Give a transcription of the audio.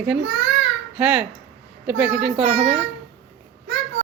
দেখেন, হ্যাঁ, এটা প্যাকেটিং করা হবে।